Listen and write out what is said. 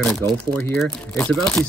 Gonna go for here. It's about the